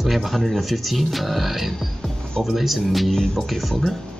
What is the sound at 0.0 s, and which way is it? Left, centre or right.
Speech, centre.